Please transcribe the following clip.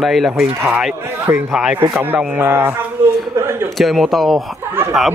Đây là huyền thoại của cộng đồng chơi mô tô ở.